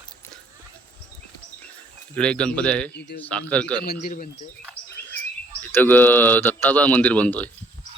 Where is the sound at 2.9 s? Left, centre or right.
Left.